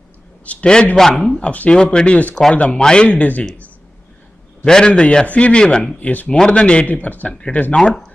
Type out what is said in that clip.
Stage 1 of COPD is called the mild disease, wherein the FEV1 is more than 80%. It is not